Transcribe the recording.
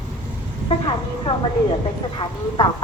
สถานีโพรงมะเดื่อเป็นสถานีต่อ